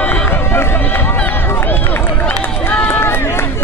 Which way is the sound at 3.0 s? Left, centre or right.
Left.